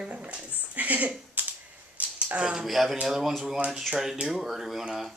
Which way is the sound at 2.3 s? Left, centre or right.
Centre.